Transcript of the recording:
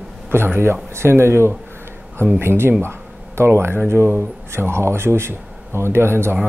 不想睡觉，现在就很平静吧。到了晚上就想好好休息，然后第二天早上。